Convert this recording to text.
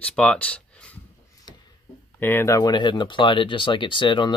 spots. And I went ahead and applied it just like it said on